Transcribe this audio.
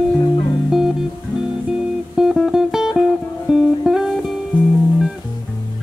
(no speech)